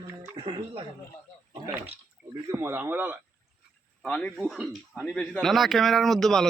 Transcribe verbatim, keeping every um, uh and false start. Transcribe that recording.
কিন্তু মরা মরা লাগে। পানি গুণ পানি বেশি। না না, ক্যামেরার মধ্যে ভালো।